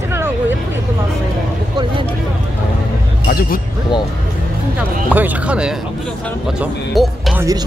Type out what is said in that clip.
찍으려고 예쁘게 입고 나왔어요. 목걸이 사진 찍고. 아주 good. 고마워. 진짜로. 형이 착하네. 맞죠? 어? 아, 예리.